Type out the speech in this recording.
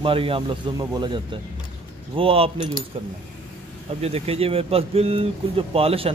हमारे आम लफ्ज़ों में बोला जाता है, वो आपने यूज़ करना है। अब ये देखिए, ये मेरे पास बिल्कुल जो पॉलिश है।